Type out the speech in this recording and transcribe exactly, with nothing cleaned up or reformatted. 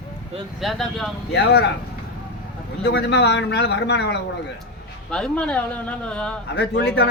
சேர்ந்தா போய் வாங்க முடியும். வியாபாரம் கொஞ்சம் கொஞ்சமாக வாங்கினோம்னாலும் வருமானம் எவ்வளோ உனக்கு? வருமானம் எவ்வளோ வேணாலும் வரும். அதை சொல்லித்தானே.